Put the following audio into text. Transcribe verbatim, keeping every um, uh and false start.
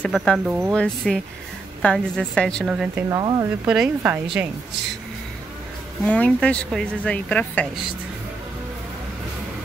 Você botar doce, tá dezessete e noventa e nove, por aí vai, gente. Muitas coisas aí pra festa.